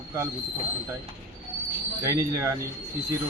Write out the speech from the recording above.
జ్ఞాపకాలు గుర్తుకొస్తుంటాయి. డ్రైనేజీలు కానీ, సీసీ.